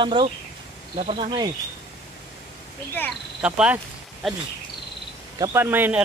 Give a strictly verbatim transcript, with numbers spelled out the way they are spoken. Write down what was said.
Bro, udah pernah main? Sudah. Kapan? Aduh. Kapan main?